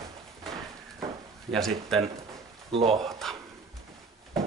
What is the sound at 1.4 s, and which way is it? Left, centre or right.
Speech, centre.